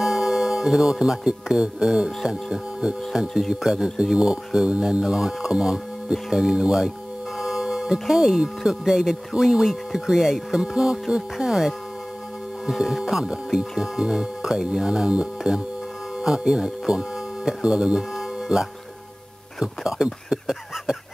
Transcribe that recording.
There's an automatic sensor that senses your presence as you walk through, and then the lights come on to show you the way. The cave took David 3 weeks to create from plaster of Paris. It's kind of a feature, you know, crazy, I know, but you know, it's fun. Gets a lot of good laughs sometimes.